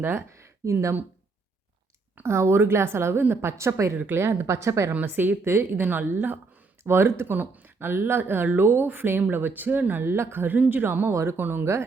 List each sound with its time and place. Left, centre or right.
0.0 s speech: right
2.2 s a woman's voice: right
3.9 s a woman's voice: right
4.9 s speech: right
5.5 s a woman's voice: right
5.8 s speech: right
6.8 s speech: right
11.1 s a woman's voice: right
11.3 s speech: right